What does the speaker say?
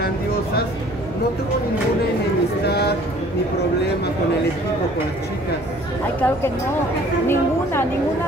Grandiosas, no tuvo ninguna enemistad ni problema con el equipo, con las chicas. Ay, claro que no, ninguna.